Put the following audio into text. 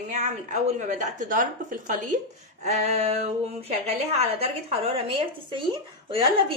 جماعة من أول ما بدات ضرب في الخليط ومشغلاها على درجه حرارة 190. ويلا بينا.